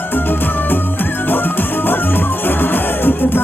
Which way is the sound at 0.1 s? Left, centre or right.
Left.